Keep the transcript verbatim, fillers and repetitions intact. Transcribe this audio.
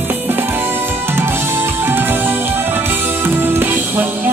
คน